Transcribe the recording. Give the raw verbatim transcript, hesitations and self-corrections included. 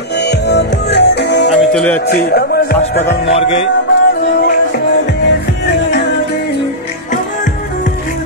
আমি চলে যাচ্ছি হাসপাতাল মর্গে।